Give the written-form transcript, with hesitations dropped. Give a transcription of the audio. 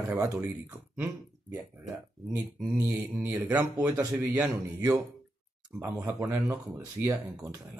Arrebato lírico. Bien, ni el gran poeta sevillano ni yo vamos a ponernos, como decía, en contra de la